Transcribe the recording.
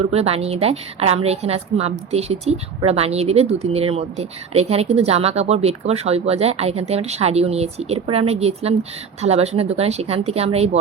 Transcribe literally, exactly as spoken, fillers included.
করে বানিয়ে দেয়। আর আমরা এখানে আজকে মাপ দিতে এসেছি, ওরা বানিয়ে দেবে দু তিন দিনের মধ্যে। আর এখানে কিন্তু জামা কাপড়, বেড কাপড় সবই পাওয়া যায়। আর এখান থেকে আমি একটা শাড়িও নিয়েছি। এরপরে আমরা গিয়েছিলাম থালা বাসনের দোকানে, সেখান থেকে আমরা এই।